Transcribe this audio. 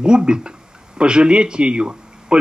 Губит, пожалеть ее.